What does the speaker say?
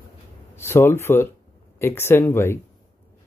Solve for x and y.